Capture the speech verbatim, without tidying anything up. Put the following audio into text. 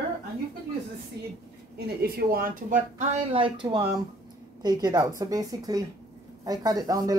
And you could use the seed in it if you want to, but I like to um take it out. So basically, I cut it down the